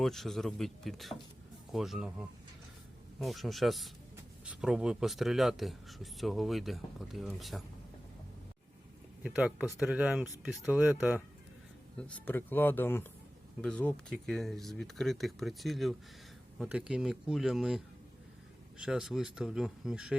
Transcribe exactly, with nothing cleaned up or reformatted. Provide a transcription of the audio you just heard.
Коротше зробити під кожного. Ну, в общем, зараз спробую постріляти, що з цього вийде, подивимося. І так, постріляємо з пістолета з прикладом, без оптики, з відкритих прицілів, отакими кулями. Зараз виставлю мішень.